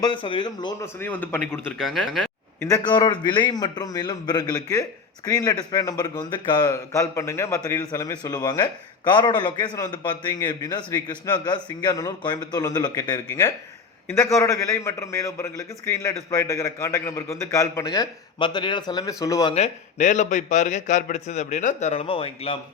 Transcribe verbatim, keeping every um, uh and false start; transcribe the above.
எண்பது சதவீதம் லோன் வசதியும் வந்து பண்ணி கொடுத்துருக்காங்க. இந்த காரோட விலை மற்றும் மேலும் விவரங்களுக்கு ஸ்க்ரீனில் டிஸ்பிளே நம்பருக்கு வந்து கால் பண்ணுங்க. மற்ற டீடைல்ஸ் எல்லாமே சொல்லுவாங்க. காரோட லொகேஷன் வந்து பார்த்தீங்க அப்படின்னா ஸ்ரீ கிருஷ்ணா கார், சிங்காநல்லூர், கோயம்புத்தூர் வந்து லொக்கேட் இருக்குங்க. இந்த காரோட விலை மற்றும் மேலும் விவரங்களுக்கு ஸ்க்ரீனில் டிஸ்பிளே இருக்கிற கான்டாக்ட் நம்பருக்கு வந்து கால் பண்ணுங்க. மற்ற டீடைல்ஸ் எல்லாமே சொல்லுவாங்க. நேரில் போய் பாருங்க. கார் பிடிச்சது அப்படின்னா தாராளமாக வாங்கிக்கலாம்.